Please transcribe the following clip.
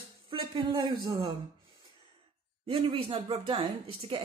Flipping loads of them. The only reason I'd rub down is to get